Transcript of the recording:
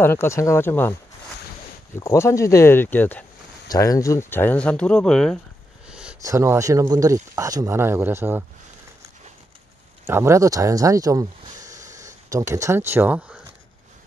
않을까 생각하지만 고산지대에 이렇게 자연산 두릅을 선호하시는 분들이 아주 많아요. 그래서 아무래도 자연산이 좀 괜찮죠.